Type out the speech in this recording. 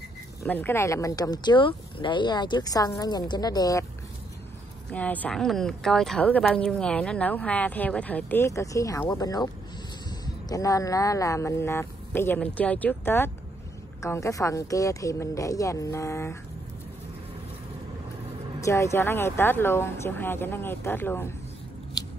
Mình cái này là mình trồng trước để trước sân nó nhìn cho nó đẹp. Sẵn mình coi thử cái bao nhiêu ngày nó nở hoa theo cái thời tiết, cái khí hậu ở bên Úc. Cho nên là mình bây giờ mình chơi trước Tết. Còn cái phần kia thì mình để dành chơi cho nó ngay Tết luôn, chơi hoa cho nó ngay Tết luôn.